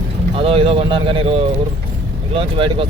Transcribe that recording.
అదో ఇదో కొనడానికని ఇంట్లో నుంచి బయటకు.